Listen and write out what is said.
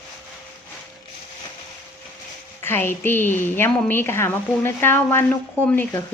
ใผตี้ยังบ่มีก็หามาปลูกนะเจ้า ว่านนกคุ้มนี่ก็ค